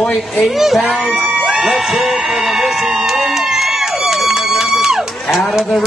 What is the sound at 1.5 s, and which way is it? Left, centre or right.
Music, centre.